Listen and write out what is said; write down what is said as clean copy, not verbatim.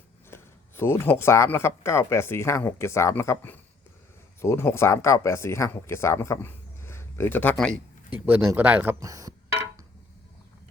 063นะครับ9845673นะครับ 0639845673นะครับ หรือจะทักมาอีกเบอร์หนึ่งก็ได้นะครับ